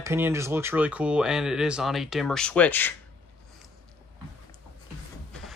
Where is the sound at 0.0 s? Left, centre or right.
Centre.